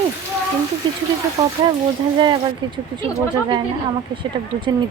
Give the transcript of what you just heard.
কিন্তু কিছু কিছু কথা বোঝা যায়, আবার কিছু কিছু বোঝা যায় না, আমাকে সেটা বুঝে নিতে।